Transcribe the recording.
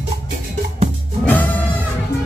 (no speech)